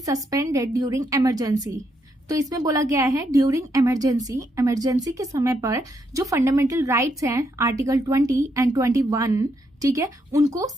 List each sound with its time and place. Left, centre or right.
0.0 s a woman's voice: centre